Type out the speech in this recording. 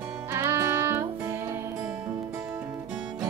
Out there.